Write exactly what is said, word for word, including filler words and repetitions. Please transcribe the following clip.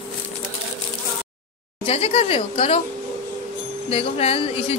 जय जय कर रहे हो, करो। देखो फ्रेंड्स, इशू।